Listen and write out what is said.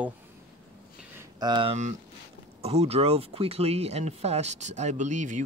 Who drove quickly and fast. I believe you.